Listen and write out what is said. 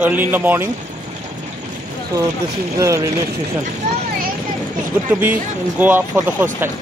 Early in the morning. So this is the railway station. It's good to be in Goa for the first time.